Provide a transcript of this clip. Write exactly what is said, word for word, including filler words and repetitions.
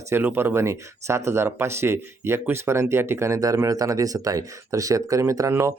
सेलू परभणी सात हजार पाचशे एकवीसपर्यंत या ठिकाणी दर मिळताना दिसत आहे. तर शेतकरी मित्रांनो.